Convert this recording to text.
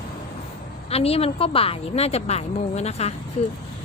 อันนี้มันก็บ่ายน่าจะบ่ายโมงแล้วนะคะ คือ